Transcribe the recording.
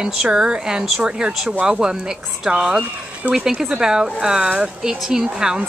Pinscher and short-haired Chihuahua mixed dog, who we think is about 18 pounds.